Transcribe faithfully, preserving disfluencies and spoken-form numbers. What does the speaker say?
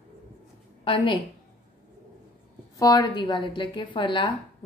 અને ફળ દિવાલ એટલે કે ફલા.